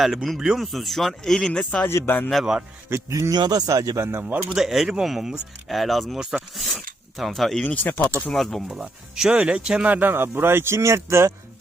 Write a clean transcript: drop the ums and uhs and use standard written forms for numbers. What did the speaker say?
Bunu biliyor musunuz? Şu an elimde sadece bende var ve dünyada sadece benden var. Bu da el bombamız. Eğer lazım olursa tamam, evin içine patlatılmaz bombalar. Şöyle kenardan, burayı kim yırttı?